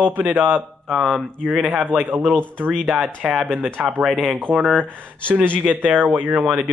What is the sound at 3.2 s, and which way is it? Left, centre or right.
Speech, centre.